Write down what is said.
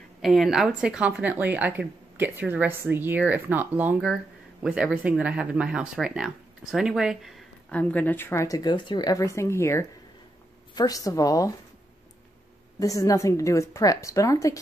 And I would say confidently I could get through the rest of the year, if not longer, with everything that I have in my house right now. So anyway, I'm going to try to go through everything here. First of all, this is nothing to do with preps, but aren't they